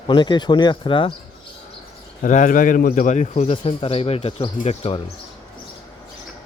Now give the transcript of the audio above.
অনেকে শনি আখড়া রায়েরবাগের মধ্যে বাড়ির খোঁজ আছেন, তারা এই বাড়িটা দেখতে পারেন।